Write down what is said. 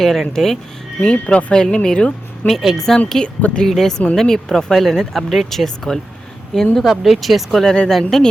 చేయాలంటే మీ ప్రొఫైల్ని మీరు మీ ఎగ్జామ్కి ఒక 3 డేస్ ముందే మీ ప్రొఫైల్ అనేది అప్డేట్ చేసుకోవాలి. ఎందుకు అప్డేట్ చేసుకోవాలి అనేది అంటే,